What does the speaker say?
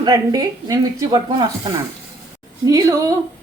రండి, నేను మిర్చి పట్టుకొని వస్తున్నాను. నీళ్ళు.